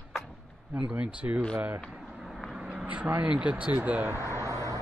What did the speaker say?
I'm going to try and get to the